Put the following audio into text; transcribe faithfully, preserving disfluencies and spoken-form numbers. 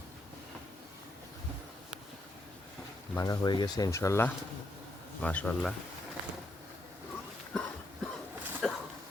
ভাঙা হয়ে গেছে ইনশাল্লাহ, মাশাল্লাহ।